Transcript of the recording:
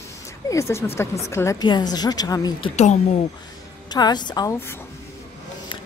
I jesteśmy w takim sklepie z rzeczami do domu. Cześć, Alf.